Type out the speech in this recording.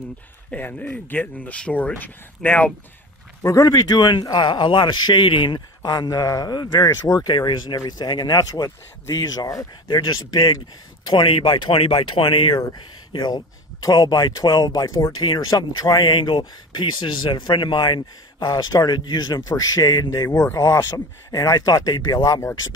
and get in the storage. Now, we're going to be doing a lot of shading on the various work areas and everything, and that's what these are. They're just big 20 by 20 by 20 or, you know, 12 by 12 by 14 or something, triangle pieces that a friend of mine started using them for shade, and they work awesome. And I thought they'd be a lot more expensive.